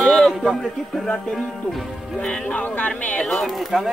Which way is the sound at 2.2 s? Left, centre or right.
Left.